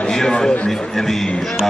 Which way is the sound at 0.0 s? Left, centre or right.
Centre.